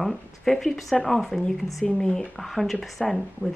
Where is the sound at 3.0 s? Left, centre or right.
Centre.